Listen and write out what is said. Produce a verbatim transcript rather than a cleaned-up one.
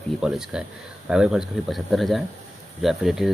ये कॉलेज का है। प्राइवेट कॉलेज का फी पचहत्तर हज़ार, जो एफिलेटेड।